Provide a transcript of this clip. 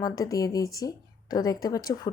মধ্যে দিয়ে দিয়েছি। তো দেখতে পাচ্ছ।